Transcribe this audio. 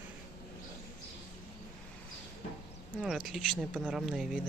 Ну, отличные панорамные виды.